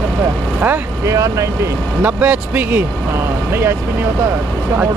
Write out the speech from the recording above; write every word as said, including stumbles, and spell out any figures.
है के are ninety नब्बे एच पी की। हाँ, नहीं एच पी नहीं होता इसका।